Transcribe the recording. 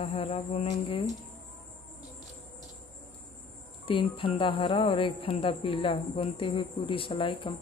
हरा बुनेंगे, 3 फंदा हरा और 1 फंदा पीला बुनते हुए पूरी सिलाई।